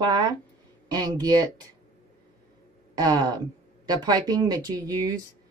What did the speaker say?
Buy and get the piping that you use.